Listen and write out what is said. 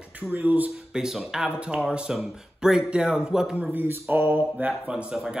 Tutorials based on Avatar, some breakdowns, weapon reviews, all that fun stuff. I got